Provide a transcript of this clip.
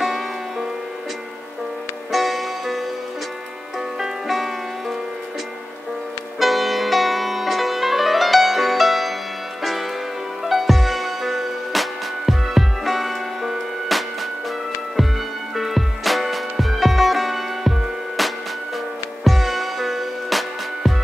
(no speech)